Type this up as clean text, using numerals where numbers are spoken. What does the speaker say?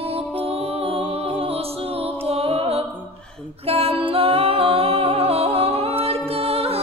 Που σου πω καμνόρ.